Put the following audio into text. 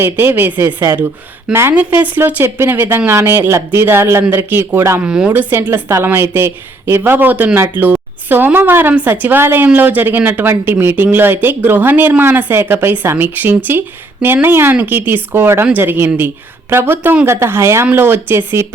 అయితే వేసేశారు. మేనిఫెస్టోలో చెప్పిన విధంగానే లబ్ధిదారులందరికీ కూడా 3 సెంట్ల స్థలం అయితే ఇవ్వబోతున్నట్లు సోమవారం సచివాలయంలో జరిగినటువంటి మీటింగ్లో అయితే గృహ నిర్మాణ శాఖపై సమీక్షించి నిర్ణయానికి తీసుకోవడం జరిగింది. ప్రభుత్వం గత హయాంలో వచ్చేసి